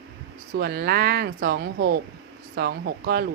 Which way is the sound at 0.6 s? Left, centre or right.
Right.